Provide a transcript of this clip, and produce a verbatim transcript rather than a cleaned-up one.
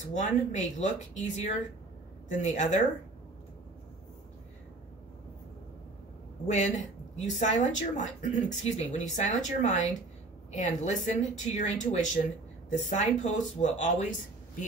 One may look easier than the other. When you silence your mind, excuse me, when you silence your mind and listen to your intuition, the signposts will always be